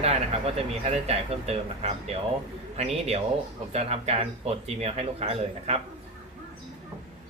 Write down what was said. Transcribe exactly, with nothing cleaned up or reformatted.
ได้นะครับ ก็จะมีค่าใช้จ่ายเพิ่มเติมนะครับ เดี๋ยวทางนี้เดี๋ยวผมจะทำการปลด Gmail ให้ลูกค้าเลยนะครับ